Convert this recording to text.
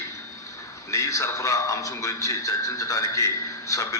నెయ్యి సరఫరా అంశం గురించి చర్చించడానికి సభ్యులు.